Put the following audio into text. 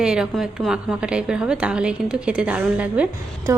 এরকম একটু মাখা মাখা টাইপের হবে, তাহলে কিন্তু খেতে দারুণ লাগবে। তো।